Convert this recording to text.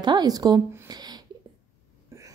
था इसको।